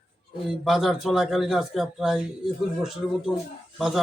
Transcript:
এই বাজার চলাকালীন আজকে প্রায় 21 বছরের মতন বাজার।